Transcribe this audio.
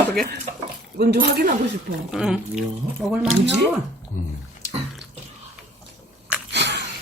어떻게? 뭔지 확인하고 싶어. 먹을만해요.